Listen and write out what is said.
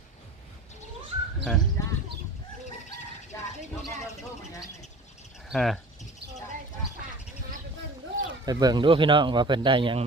ฮะ ฮะ ไปเบิ่งดูพี่น้องว่าเพิ่นได้หยัง